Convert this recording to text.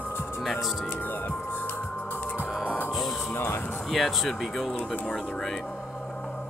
Next to you. Left. No, it's not. Yeah, it should be. Go a little bit more to the right.